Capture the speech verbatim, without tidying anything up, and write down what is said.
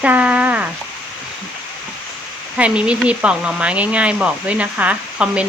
จ้า ใครมีวิธีปอกหน่อไม้ง่ายๆบอกด้วยนะคะ คอมเมนต์